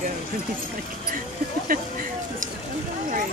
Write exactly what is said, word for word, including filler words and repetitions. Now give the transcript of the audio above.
Go. And he's like, he's like, I'm hungry.